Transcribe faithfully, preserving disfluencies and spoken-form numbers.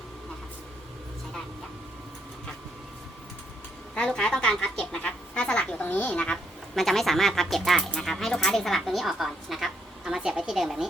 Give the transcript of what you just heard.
นะครับ ใช้ได้เหมือนกัน นะครับ ถ้าลูกค้าต้องการพับเก็บนะครับ ถ้าสลักอยู่ตรงนี้นะครับ มันจะไม่สามารถพับเก็บได้นะครับ ให้ลูกค้าดึงสลักตัวนี้ออกก่อนนะครับ เอามาเสียบไว้ที่เดิมแบบนี้